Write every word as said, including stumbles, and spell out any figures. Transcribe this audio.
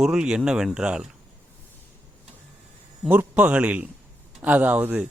பொருள் என்னவென்றால், முற்பகலில், அதாவது.